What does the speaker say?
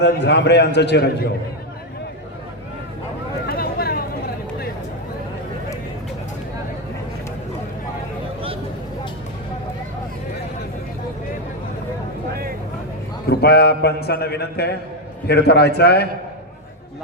झांबरे यांचं चिरंजीव. कृपया पंचांना विनंती आहे, फिरत राहायचं आहे.